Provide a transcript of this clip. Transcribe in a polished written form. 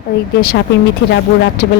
ওদিক দিয়ে সাপিন মিথির আব্বু রাত্রিবেলা।